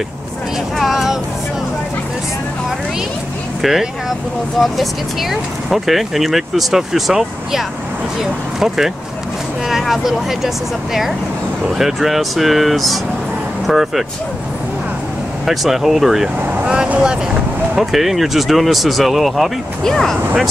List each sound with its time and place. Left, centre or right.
0.7 s vehicle: centre
4.6 s speech: centre
15.4 s speech: centre
16.3 s vehicle: right
16.6 s vehicle: centre
16.9 s speech: centre
17.7 s speech: centre